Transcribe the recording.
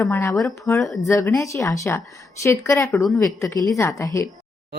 प्रमाणावर फळ जगण्याची आशा शेतकऱ्याकडून व्यक्त केली जात आहे.